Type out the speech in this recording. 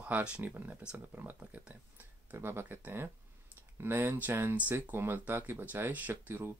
Harsh नहीं बनना है अपने साथ, परमात्मा कहते हैं। फिर बाबा कहते हैं, नयन चयन से कोमलता के बजाय शक्ति रूप।